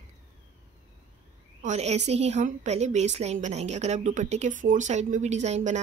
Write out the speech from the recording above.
और ऐसे ही हम पहले बेस लाइन बनाएंगे। अगर आप दुपट्टे के फोर साइड में भी डिज़ाइन बना